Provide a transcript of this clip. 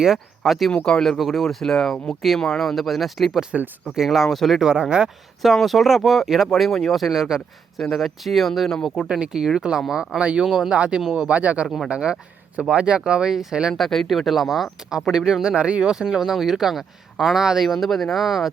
அதிமுகவில் இருக்கக்கூடிய ஒரு சில முக்கியமான வந்து பார்த்திங்கன்னா ஸ்லீப்பர் செல்ஸ், ஓகேங்களா, அவங்க சொல்லிட்டு வராங்க. ஸோ அவங்க சொல்கிறப்போ எடப்பாடியும் கொஞ்சம் யோசனையில் இருக்கார். ஸோ இந்த கட்சியை வந்து நம்ம கூட்டணிக்கு இழுக்கலாமா, ஆனால் இவங்க வந்து அதிமுக பாஜக இருக்க மாட்டாங்க. ஸோ பாஜகவை சைலண்ட்டாக கைட்டு வெட்டலாமா, அப்படி இப்படி வந்து நிறைய யோசனையில் வந்து அவங்க இருக்காங்க. ஆனால் அதை வந்து பார்த்திங்கன்னா